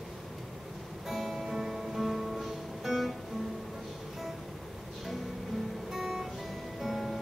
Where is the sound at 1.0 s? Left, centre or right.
Centre.